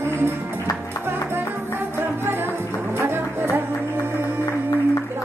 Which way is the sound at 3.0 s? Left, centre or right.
Right.